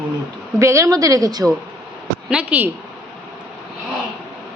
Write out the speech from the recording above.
ব্যাগের মধ্যে রেখেছো নাকি?